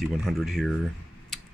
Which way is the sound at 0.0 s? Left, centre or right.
Centre.